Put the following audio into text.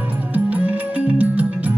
(no speech)